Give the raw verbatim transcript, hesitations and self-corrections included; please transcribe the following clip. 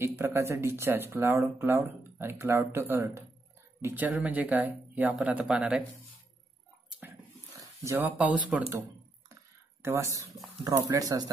एक प्रकारचं discharge, cloud cloud आणि cloud to earth. Discharge म्हणजे काय हे आपण आता पाहणार आहे. जेव्हा पाऊस पडतो तेव्हा ड्रॉपलेट्स असतात.